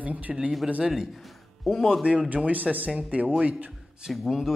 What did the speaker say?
20 libras ali. O modelo de 1,68, segundo